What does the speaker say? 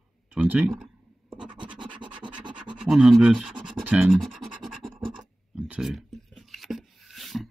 20, 100, 10, and 2.